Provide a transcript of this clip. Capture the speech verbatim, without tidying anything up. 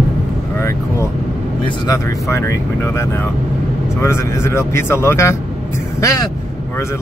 All right, cool. At least it's not the refinery. We know that now. So what is it? Is it El Pizza Loca? Or is it